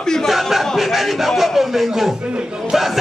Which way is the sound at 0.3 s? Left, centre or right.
Centre.